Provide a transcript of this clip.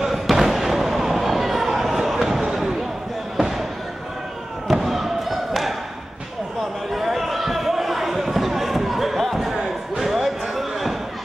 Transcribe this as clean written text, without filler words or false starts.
Come on, man, you all right? You all right?